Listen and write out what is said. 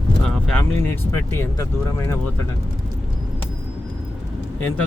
Family needs పెట్టి ఎంత దూరమైనా పోతాడని, ఎంత.